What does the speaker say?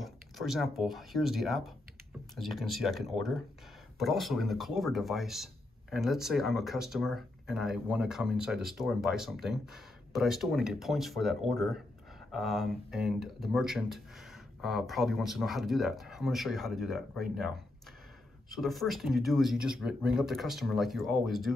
For example, here's the app. As you can see, I can order, but also in the Clover device, and let's say I'm a customer and I want to come inside the store and buy something, but I still want to get points for that order, and the merchant probably wants to know how to do that. I'm going to show you how to do that right now. So the first thing you do is you just ring up the customer like you always do.